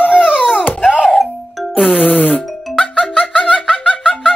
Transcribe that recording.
No.